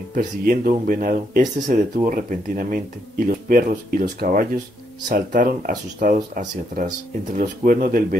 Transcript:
Persiguiendo un venado, éste se detuvo repentinamente, y los perros y los caballos saltaron asustados hacia atrás. Entre los cuernos del